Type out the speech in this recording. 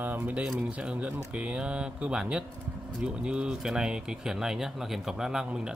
Đây mình sẽ hướng dẫn một cái cơ bản nhất. Ví dụ như cái này, cái khiển này nhá, là khiển cổng đa năng mình đã.